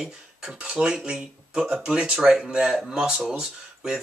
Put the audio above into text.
Completely obliterating their muscles with